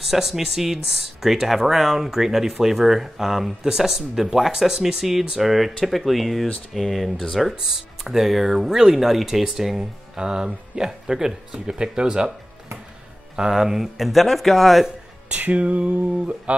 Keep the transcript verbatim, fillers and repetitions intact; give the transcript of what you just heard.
Sesame seeds, great to have around, great nutty flavor. Um, the, ses- the black sesame seeds are typically used in desserts. They're really nutty tasting. Um, yeah, they're good. So you could pick those up. Um, and then I've got two.